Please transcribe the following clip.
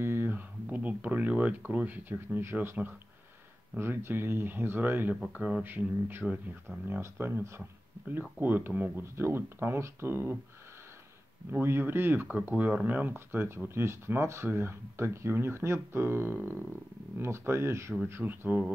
И будут проливать кровь этих несчастных жителей Израиля, пока вообще ничего от них там не останется. Легко это могут сделать, потому что у евреев, как у армян, кстати, вот есть нации такие, у них нет настоящего чувства.